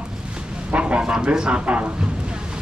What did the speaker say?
我看嘛买300啦。